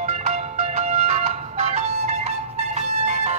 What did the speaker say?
(no speech)